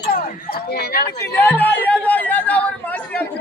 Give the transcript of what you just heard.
எனக்கு ஏதோ ஏதோ ஏதோ ஒரு மாதிரியா இருக்கு.